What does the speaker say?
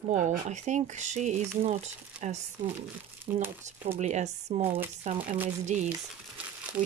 Small. I think she is not probably as small as some MSDs.